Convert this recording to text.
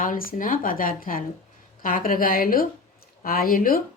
కావలసిన పదార్థాలు: కాకరకాయలు, ఆయిలు.